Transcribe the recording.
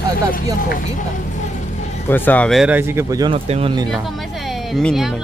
Está bien rojita. Pues a ver, ahí sí que pues yo no tengo ni la mínima.